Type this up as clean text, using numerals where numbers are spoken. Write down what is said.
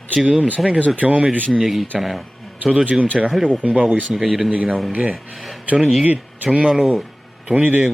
지금 사장님께서 경험해 주신 얘기 있잖아요. 저도 지금 제가 하려고 공부하고 있으니까 이런 얘기 나오는 게, 저는 이게 정말로 돈이 되고.